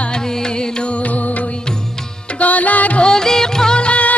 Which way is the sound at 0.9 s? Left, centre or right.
Left.